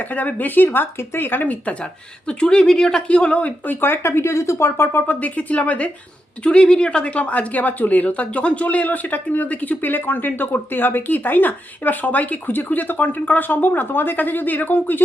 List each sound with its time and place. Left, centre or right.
0.0 s speech: left
1.8 s speech: centre
3.8 s speech: left
5.0 s speech: left